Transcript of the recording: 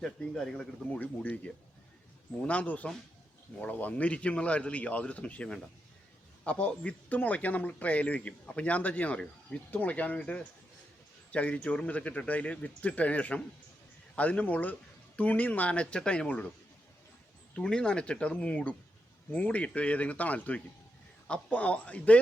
ചട്ടിയും കാര്യങ്ങളൊക്കെ എടുത്ത് മൂടി മൂടി വയ്ക്കുക. മൂന്നാം ദിവസം മുള വന്നിരിക്കും എന്നുള്ള കാര്യത്തിൽ യാതൊരു സംശയം വേണ്ട. അപ്പോൾ വിത്ത് മുളയ്ക്കാൻ നമ്മൾ ട്രയൽ വയ്ക്കും. അപ്പോൾ ഞാൻ എന്താ ചെയ്യാന്നറിയോ? വിത്ത് മുളയ്ക്കാൻ വേണ്ടിയിട്ട് ചകിരിച്ചോറും ഇതൊക്കെ ഇട്ടിട്ട് അതിൽ വിത്തിട്ടതിന് ശേഷം അതിന്റെ മുകളിൽ തുണി നനച്ചിട്ട് അതിന്റെ മുകളിലിടും. തുണി നനച്ചിട്ട് അത് മൂടും. മൂടിയിട്ട് ഏതെങ്കിലും തണലത്ത് വയ്ക്കും. അപ്പോൾ ഇതേ.